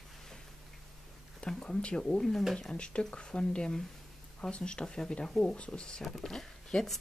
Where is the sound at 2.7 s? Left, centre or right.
Left.